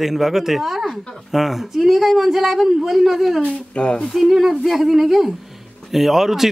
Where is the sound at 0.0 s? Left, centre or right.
Centre.